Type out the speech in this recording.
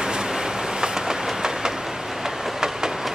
(no speech)